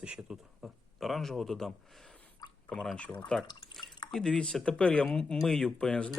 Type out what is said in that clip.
Ще тут оранжевого додам, помаранчевого. Так. І дивіться, тепер я мию пензля.